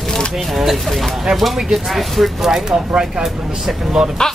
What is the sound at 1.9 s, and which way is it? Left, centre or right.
Speech, centre.